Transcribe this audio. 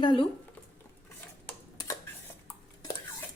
घालू.